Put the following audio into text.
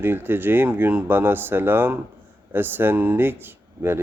Dirilteceğim gün bana selam, esenlik verin.